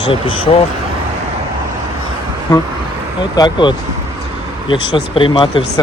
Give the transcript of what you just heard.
Вже пішов. Отак от. Якщо сприймати все.